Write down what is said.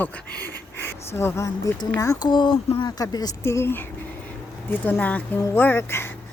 So, andito na ako, mga kabesti. Dito na aking work.